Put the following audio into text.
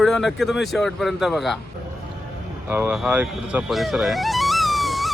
Video नक्की तुम्ही शेवटपर्यंत बघा. हा इकडचा परिसर आहे.